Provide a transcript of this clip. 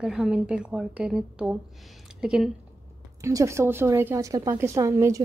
अगर हम इन पे गौर करें तो। लेकिन मुझे अफसोस हो रहा है कि आजकल पाकिस्तान में जो।